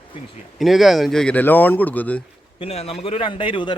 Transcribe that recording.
Finish ചെയ്യാം. ഇനി ഒരു കാര്യം ചോദിക്കട്ടെ, ലോൺ കൊടുക്കും ഇത്? പിന്നെ നമുക്കൊരു 2.20.